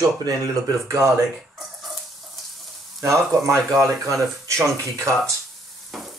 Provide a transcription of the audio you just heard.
Dropping in a little bit of garlic. Now I've got my garlic kind of chunky cut.